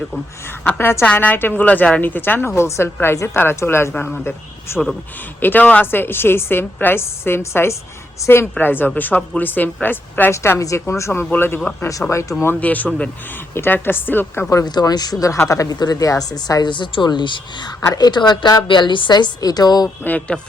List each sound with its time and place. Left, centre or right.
0.8 s a woman's voice: left
3.9 s speech: centre
4.2 s a woman's voice: left
8.2 s a woman's voice: left
8.5 s a woman's voice: left
11.9 s a woman's voice: left
12.5 s a woman's voice: centre
14.6 s a woman's voice: left
16.7 s speech: left
17.9 s a woman's voice: left
20.1 s speech: centre